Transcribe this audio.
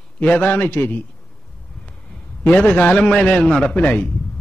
ഏതാണ് ശരി? ഏത് കാലം വരെ നടപ്പിലായി?